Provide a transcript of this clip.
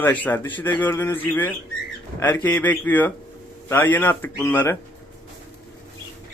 Arkadaşlar, dişi de gördüğünüz gibi erkeği bekliyor. Daha yeni attık bunları.